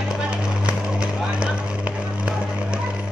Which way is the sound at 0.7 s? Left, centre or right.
Centre.